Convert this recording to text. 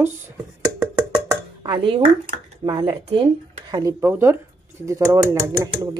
عليهم معلقتين حليب بودر، بتدي طراوه للعجينه حلوة.